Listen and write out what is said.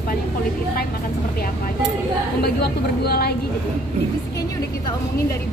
Paling quality time akan seperti apa gitu? Membagi waktu berdua lagi gitu. Itu sih kayaknya udah kita omongin dari.